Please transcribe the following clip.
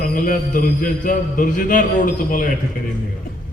चांगल्या दर्जाचा दर्जेदार रोड तुम्हाला या ठिकाणी मिळेल.